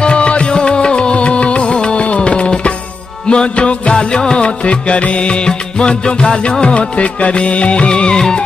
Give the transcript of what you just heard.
منهنجون ڳالهيون ٿي ڪرين، منهنجون ڳالهيون ٿي ڪرين.